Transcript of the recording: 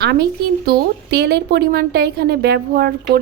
আমি কিন্তু তেলের পরিমাণটা এখানে ব্যবহার করি।